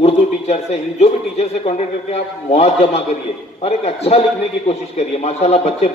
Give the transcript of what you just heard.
Urdu teacher से, जो भी टीचर से कांटेक्ट करके आप मवाद जमा करिए और एक अच्छा लिखने की कोशिश करिए। माशाल्लाह बच्चे।